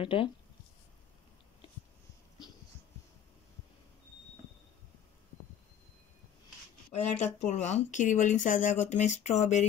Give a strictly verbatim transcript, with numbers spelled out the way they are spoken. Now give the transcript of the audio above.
ඔයාලටත් පුළුවන් කිරි වලින් සාදාගත්තු මේ ස්ට්‍රෝබෙරි.